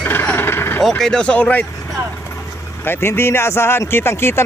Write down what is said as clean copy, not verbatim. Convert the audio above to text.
Okay daw sa alright. Kahit hindi inaasahan, kitang-kita.